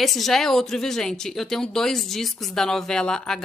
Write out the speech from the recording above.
Esse já é outro, viu, gente? Eu tenho dois discos da novela.